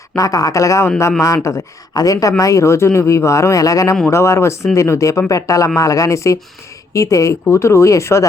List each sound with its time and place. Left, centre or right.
0.2 s speech: left
4.1 s speech: left